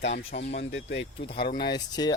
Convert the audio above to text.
দাম সম্বন্ধে তো একটু ধারণা এসছে।